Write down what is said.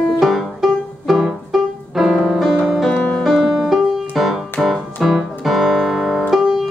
(no speech)